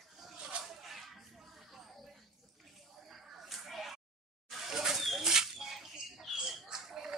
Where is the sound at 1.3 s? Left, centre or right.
Centre.